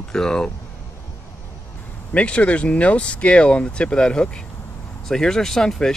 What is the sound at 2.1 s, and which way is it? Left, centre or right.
Speech, left.